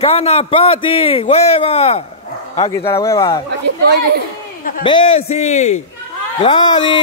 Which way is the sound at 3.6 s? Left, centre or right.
Right.